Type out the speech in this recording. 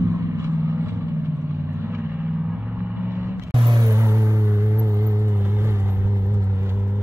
(no speech)